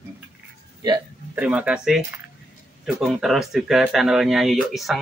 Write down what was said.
Ya, terima kasih. Dukung terus juga channelnya Yuyuk Iseng.